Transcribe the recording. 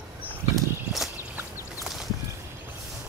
(no speech)